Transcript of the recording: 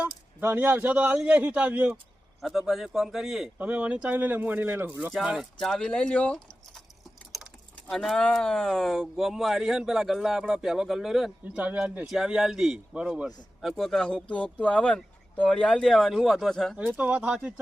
ધણી આવશે તો આલી જઈશું ચાવીઓ. હા, તો પછી એક કામ કરીએ. તમે વાની ચાવી લઈ લે, હું આની લઈ લઉં. ચાવી લઈ લ્યો અને ગોમમાં હારી છે ને પેલા ગલ્લા, આપણા પેલો ગલ્લો રહ્યો ને, એ ચાવી આલી દઈશ. ચાવી આલ દી. બરોબર છે. અને કોઈક હોકતું હોકતું આવે ને તો વળી આલ દેવાની, શું વાંધો છે? એ તો વાત સાચી જ છે.